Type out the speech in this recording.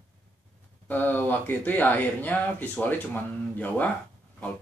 Waktu itu ya akhirnya visualnya cuman Jawa. Kalau